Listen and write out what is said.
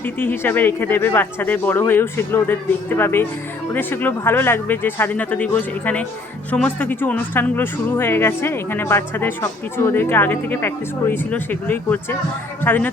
স্মৃতি হিসাবে রেখে দেবে বাচ্চাদের, বড় হয়েও সেগুলো ওদের দেখতে পাবে, ওদের সেগুলো ভালো লাগবে যে স্বাধীনতা দিবস এখানে সমস্ত কিছু অনুষ্ঠানগুলো শুরু হয়ে গেছে। এখানে বাচ্চাদের সব কিছু ওদেরকে আগে থেকে প্র্যাকটিস করিয়েছিল, সেগুলোই করছে। স্বাধীনতা।